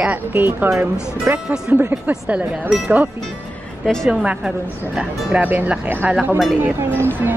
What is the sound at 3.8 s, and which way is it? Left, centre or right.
Speech, centre.